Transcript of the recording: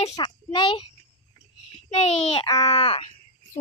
ใน